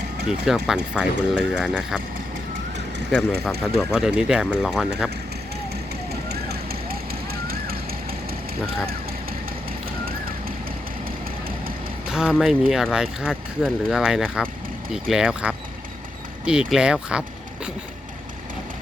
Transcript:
มีเครื่องปั่นไฟบนเรือนะครับ เพื่ออำนวยความสะดวกเพราะเดี๋ยวนี้แดดมันร้อนนะครับ ถ้าไม่มีอะไรคลาดเคลื่อนหรืออะไรนะครับ อีกแล้วครับ อีกแล้วครับ